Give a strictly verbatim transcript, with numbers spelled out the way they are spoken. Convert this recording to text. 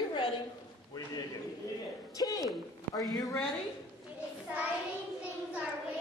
You ready? We dig it. Team, are you ready? Exciting things are